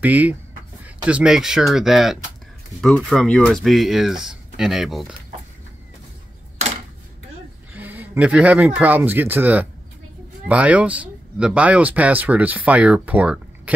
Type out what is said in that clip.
Just make sure that boot from USB is enabled. And if you're having problems getting to the BIOS password is FirePort.